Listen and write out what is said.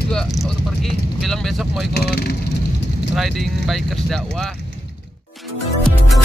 Juga waktu pergi bilang besok mau ikut riding bikers dakwah.